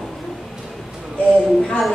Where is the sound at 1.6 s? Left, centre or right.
Centre.